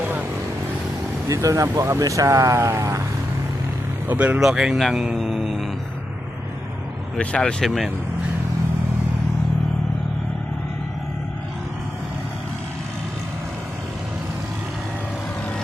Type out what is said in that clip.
Dito na po kami sa overlooking ng Rizal Cement.